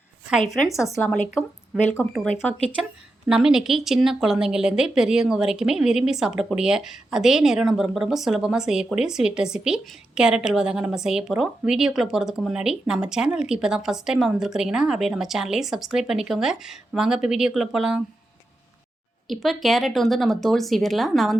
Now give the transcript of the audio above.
Hi friends, அஸ்ஸலாமு அலைக்கும். Welcome to Raifa kitchen. நம்ம இன்றைக்கி சின்ன குழந்தைங்கள்லேருந்தே பெரியவங்க வரைக்குமே விரும்பி சாப்பிடக்கூடிய, அதே நேரம் நம்ம ரொம்ப ரொம்ப சுலபமாக செய்யக்கூடிய sweet recipe carrot halwa தாங்க நம்ம செய்ய போகிறோம். வீடியோக்குள்ளே போகிறதுக்கு முன்னாடி நம்ம சேனலுக்கு இப்போ தான் ஃபஸ்ட் டைம் வந்திருக்கிறீங்கன்னா அப்படியே நம்ம சேனலையும் சப்ஸ்கிரைப் பண்ணிக்கோங்க. வாங்க இப்போ வீடியோக்குள்ளே போகலாம். இப்போ கேரட் வந்து நம்ம தோல் சீவிரலாம். நான் வந்து